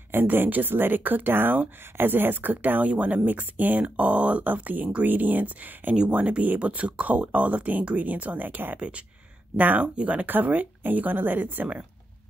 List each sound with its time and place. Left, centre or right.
0.1 s speech: right
8.7 s speech: right
9.6 s speech: right